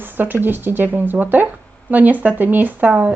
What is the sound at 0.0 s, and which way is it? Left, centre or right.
A woman's voice, right.